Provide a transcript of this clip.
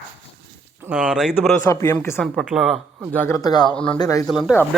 Rythu Bharosa, PM Kisan పట్ల జాగ్రత్తగా ఉండండి రైతులంటే. అప్డేట్.